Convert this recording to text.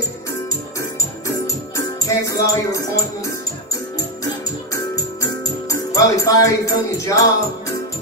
Cancel all your appointments. Probably fire you from your job.